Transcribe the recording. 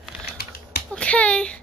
Okay.